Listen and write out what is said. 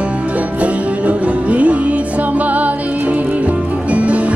And you know you need somebody.